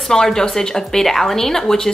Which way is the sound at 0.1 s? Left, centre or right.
Centre.